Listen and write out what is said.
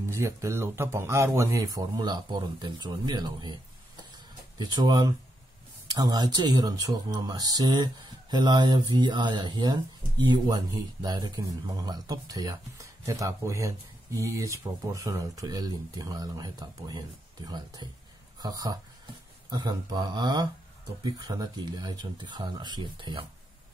Ziak tel lo tawp ang. R1 hi formula pawh rawn tel chuan miah lo hi. Tichuan a ngai chiah hi rawn chhuak nga, mahse helaia VI ah hian E1 hi direct in in hmang nghal tawp thei a. Hetah pawh hian E is proportional to L in ti nghal ang, hetah pawh hian ti nghal thei. Kha kha a hran pa a topic hran a tih leh ai chuan tikhan a hriat thei ang.